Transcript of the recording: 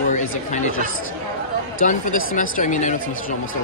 Or is it kind of just done for the semester? I mean, I know the semester's almost over.